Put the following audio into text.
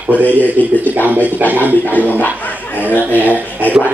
Oteeri ekintu ekigambo ekitagambika munda.